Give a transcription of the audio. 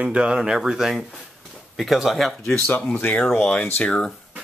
Done and everything, because I have to do something with the airlines here.